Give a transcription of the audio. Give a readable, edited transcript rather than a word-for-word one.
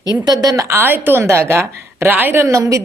ಇಂಥದ್ದನ್ನು ಆಯಿತು ಅಂದಾಗ ರಾಯರನ್ನು ನಂಬಿದ್ದ.